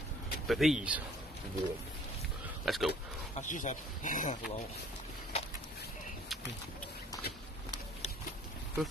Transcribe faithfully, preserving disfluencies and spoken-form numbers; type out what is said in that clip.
But these, warm. Let's go. As you said, lol.